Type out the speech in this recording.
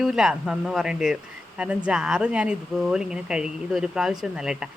എന്ന് പറയേണ്ടി വരും. കാരണം ജാറ് ഞാൻ ഇതുപോലെ ഇങ്ങനെ കഴുകി, ഇതൊരു പ്രാവശ്യം ഒന്നല്ല കേട്ടോ.